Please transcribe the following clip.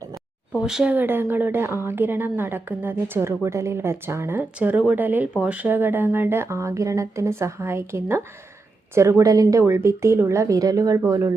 പോഷകഘടകങ്ങളുടെ ആഗിരണം നടക്കുന്നത് ചെറുകുടലിൽ വെച്ചാണ്. ചെറുകുടലിൽ പോഷകഘടകങ്ങളുടെ ആഗിരണത്തിന് സഹായിക്കുന്ന ചെറുകുടലിൻ്റെ ഉൾഭിത്തിയിലുള്ള വിരലുകൾ പോലുള്ള